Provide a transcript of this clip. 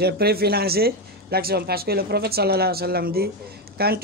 J'ai préfinancé l'action parce que le prophète sallallahu alayhi wa sallam dit, quand